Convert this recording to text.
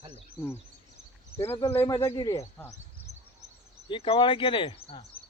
त्यानं तर लय मजा केली आहे. ही कवाळे केले.